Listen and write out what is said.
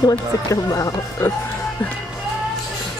Wants to come out.